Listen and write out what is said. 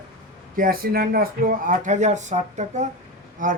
Cash in hand আসলো 8,060 টাকা। আর